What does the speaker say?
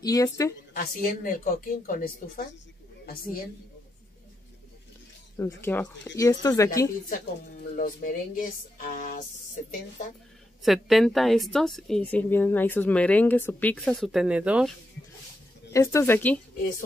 ¿Y este? A 100 el coquín con estufa. A 100. Entonces aquí abajo. ¿Y estos de aquí? La pizza con los merengues a 70. 70 estos. Y sí, vienen ahí sus merengues, su pizza, su tenedor. Estos de aquí.